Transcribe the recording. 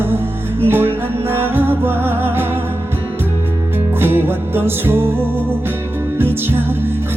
몰랐나 봐. 고왔던 손이 참.